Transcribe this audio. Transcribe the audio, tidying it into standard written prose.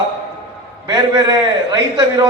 ಬೇರೆ ಬೇರೆ ರೈತ ವಿರೋಧ.